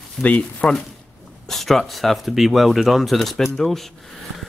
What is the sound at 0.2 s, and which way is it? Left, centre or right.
Speech, left.